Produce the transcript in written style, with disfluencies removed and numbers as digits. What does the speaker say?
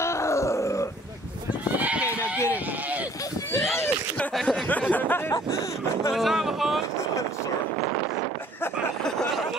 Okay, now get him. What's up, Hulk?